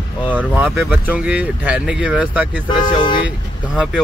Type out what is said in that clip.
और वहाँ पे बच्चों की ठहरने की व्यवस्था किस तरह से होगी, कहाँ पे।